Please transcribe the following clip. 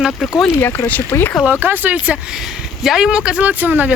На приколі я, коротше, поїхала. Оказується, я йому казала цьому.